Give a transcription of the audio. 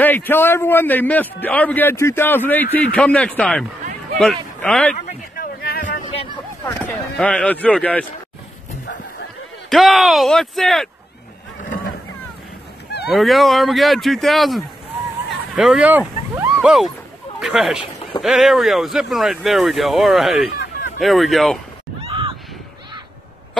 Hey, tell everyone they missed Armageddon 2018. Come next time. But, all right. Armageddon, no, we're going to have Armageddon part 2. All right, let's do it, guys. Go! Let's see it! Here we go, Armageddon 2000. Here we go. Whoa, crash. And here we go, zipping right, there we go. All righty. Here we go.